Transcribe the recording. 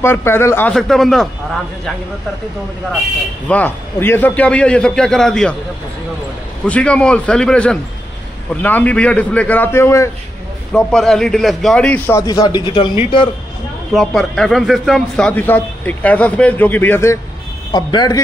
पर पैदल आ सकता है बंदा? आराम से जहांगीरपुर उतरते 2 मिनट का रास्ता है। वाह। और ये सब क्या भैया, ये सब क्या करा दिया? ये सब खुशी का माहौल है, खुशी का माहौल, सेलिब्रेशन। और नाम भी भैया डिस्प्ले कराते हुए, प्रॉपर LED less गाड़ी, साथ ही साथ digital meter, proper FM system, साथ ही साथ एक ऐसा स्पेस जो कि भैया से अब बैठ के।